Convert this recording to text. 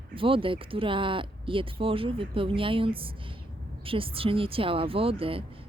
Wodę, która je tworzy, wypełniając przestrzenie ciała. Wodę,